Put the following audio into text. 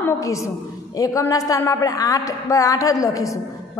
મૂકીશું. એકમના સ્થાનમાં આપણે 8 8 જ લખીશું.